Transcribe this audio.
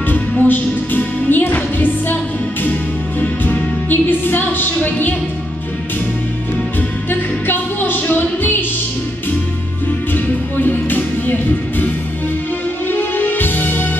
Может, нет адресата и писавшего нет? Так кого же он ищет? Треугольный конверт.